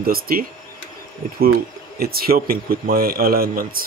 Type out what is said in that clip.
Dusty. It's helping with my alignments.